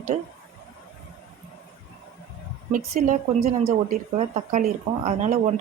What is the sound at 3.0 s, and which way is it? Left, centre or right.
Speech, right.